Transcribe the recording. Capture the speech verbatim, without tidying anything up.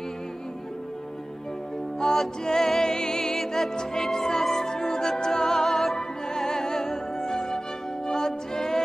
A day that takes us through the darkness, a day.